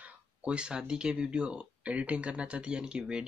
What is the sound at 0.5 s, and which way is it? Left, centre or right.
Speech, centre.